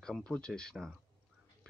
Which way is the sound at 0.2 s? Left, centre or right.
Centre.